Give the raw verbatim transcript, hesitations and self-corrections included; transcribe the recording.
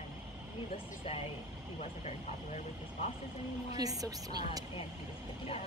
Needless to say, he wasn't very popular with his bosses anymore. He's so sweet. Um, and he was kicked out.